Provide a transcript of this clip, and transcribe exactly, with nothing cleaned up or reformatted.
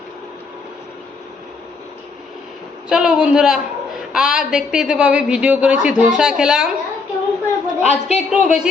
চলো বন্ধুরা, আর দেখতেই তো পাবে ভিডিও করেছি, ধোসা খেলাম আজকে একটু বেশি।